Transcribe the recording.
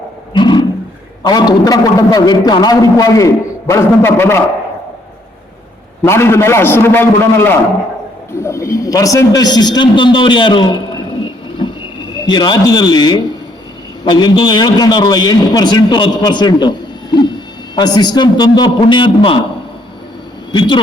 ಅವತ್ತು ಉತ್ತರ ಕೊಟ್ಟಂತ ವ್ಯಕ್ತಿ ಅನಾಗರಿಕವಾಗಿ ಬಳಸಿದಂತ ಪದ. ನಾನು ಇದನ್ನೆಲ್ಲ ಅಷ್ಟು ಸುಲಭವಾಗಿ ಬಿಡೋನಲ್ಲ. ಪರ್ಸೆಂಟೇಜ್ ಸಿಸ್ಟಮ್ ತಂದವ್ರು ಯಾರು ಈ ರಾಜ್ಯದಲ್ಲಿ? ಅದೆಂತೂ ಹೇಳ್ಕೊಂಡವ್ರಲ್ಲ, 8%, 10%. ಆ ಸಿಸ್ಟಮ್ ತಂದ ಪುಣ್ಯಾತ್ಮ ಪಿತೃ.